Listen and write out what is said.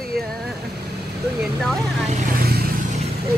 Tôi nhịn đói 2 ngày.